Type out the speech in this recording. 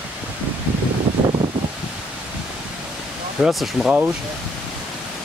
Hörst du schon rauschen?